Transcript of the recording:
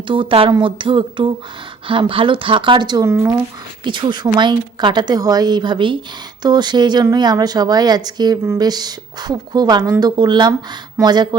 কিন্তু তার মধ্যেও একটু ভালো থাকার জন্য কিছু সময় কাটাতে হয় এইভাবেই। তো সেই জন্যই আমরা সবাই আজকে বেশ খুব খুব আনন্দ করলাম, মজা।